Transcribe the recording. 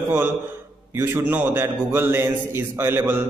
Of all, you should know that Google Lens is available.